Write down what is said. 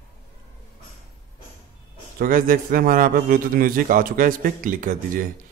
तो गाइस देख सकते हैं हमारा यहाँ पे ब्लूटूथ म्यूजिक आ चुका है, इस पर क्लिक कर दीजिए।